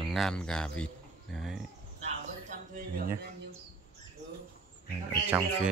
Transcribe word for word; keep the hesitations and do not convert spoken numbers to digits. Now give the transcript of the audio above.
Ngan gà vịt. Đấy. Đấy nhé. Đấy, ở trong phía.